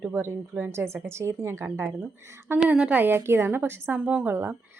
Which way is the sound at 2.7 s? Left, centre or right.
Right.